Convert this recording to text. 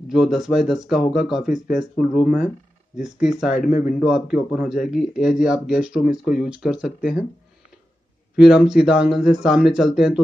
जो 10 बाई 10 का होगा। काफ़ी स्पेसफुल रूम है, जिसकी साइड में विंडो आपकी ओपन हो जाएगी। एज आप गेस्ट रूम इसको यूज कर सकते हैं। फिर हम सीधा आंगन से सामने चलते हैं तो।